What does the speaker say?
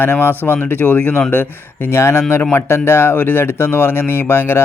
ഷാനവാസ് വന്നിട്ട് ചോദിക്കുന്നുണ്ട്, ഞാനന്നൊരു മട്ടന്റെ ഒരു ഇതെടുത്തെന്ന് പറഞ്ഞാൽ നീ ഭയങ്കര